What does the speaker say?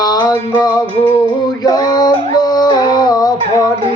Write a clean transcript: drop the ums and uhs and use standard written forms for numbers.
ভুজঙ্গ ফণি।